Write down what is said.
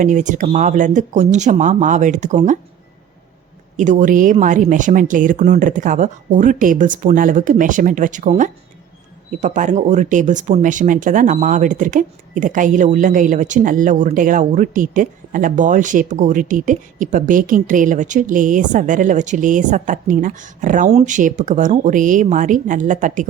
பண்ணி வச்சுருக்க மாவுலேருந்து கொஞ்சமாக மாவு எடுத்துக்கோங்க. இது ஒரே மாதிரி மெஷர்மெண்ட்டில் இருக்கணுன்றதுக்காக 1 டேபிள் ஸ்பூன் அளவுக்கு மெஷர்மெண்ட் வச்சுக்கோங்க. இப்போ பாருங்கள், 1 டேபிள் ஸ்பூன் மெஷர்மெண்ட்டில் தான் நான் மாவு எடுத்திருக்கேன். இதை கையில் உள்ளங்கையில் வச்சு நல்லா உருண்டைகளாக உருட்டிட்டு, நல்லா பால் ஷேப்புக்கு உருட்டிட்டு, இப்போ பேக்கிங் ட்ரேயில் வச்சு லேசாக விரலை வச்சு லேசாக தட்டினீங்கன்னா ரவுண்ட் ஷேப்புக்கு வரும். ஒரே மாதிரி நல்லா தட்டிக்கோ.